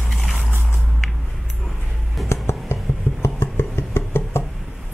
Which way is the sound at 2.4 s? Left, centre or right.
Left.